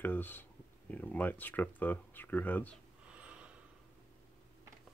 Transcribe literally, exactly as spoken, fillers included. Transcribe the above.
'Cause you might strip the screw heads.